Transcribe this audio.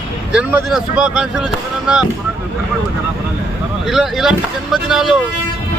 జన్మదిన శుభాకాంక్షలు జగనన్న. ఇలాంటి జన్మదినాలు.